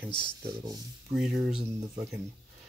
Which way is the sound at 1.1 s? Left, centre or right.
Centre.